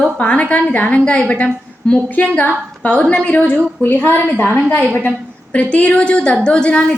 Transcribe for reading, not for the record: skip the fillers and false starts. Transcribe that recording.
పానకాన్ని దానంగా ఇవ్వటం, ముఖ్యంగా పౌర్ణమి రోజు పులిహారని దానంగా ఇవ్వటం, ప్రతిరోజు దద్దోజనాన్ని.